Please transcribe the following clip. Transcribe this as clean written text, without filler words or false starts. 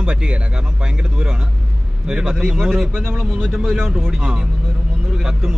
പറ്റുകയില്ല, കാരണം ഭയങ്കര ദൂരമാണ്. ഒരു 10-300 ഇപ്പം നമ്മൾ 350 കിലോമീറ്റർ ഓടിച്ചു. 300 10.